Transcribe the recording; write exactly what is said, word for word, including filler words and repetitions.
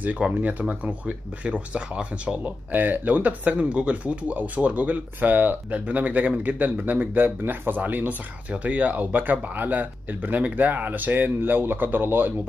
ازيكم عاملين إيه؟ أتمنى تكونوا بخير وصحة وعافيه ان شاء الله. آه لو انت بتستخدم Google Photo أو صور جوجل، فده البرنامج ده جامد جدا. البرنامج ده بنحفظ عليه نسخ احتياطيه أو backup على البرنامج ده، علشان لو لا قدر الله الموبايل.